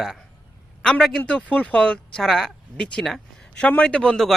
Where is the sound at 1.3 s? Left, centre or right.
Left.